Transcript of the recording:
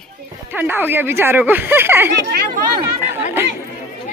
ठंडा हो गया बेचारों को।